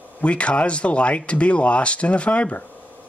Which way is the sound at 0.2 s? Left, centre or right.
Left.